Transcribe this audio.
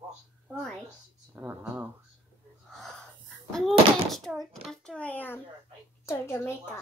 Why? I don't know. I'm gonna get start after I do your makeup.